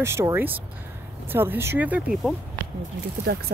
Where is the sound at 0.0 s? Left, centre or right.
Right.